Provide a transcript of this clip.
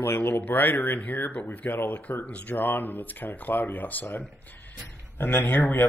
A little brighter in here, but we've got all the curtains drawn and it's kind of cloudy outside. And then here we have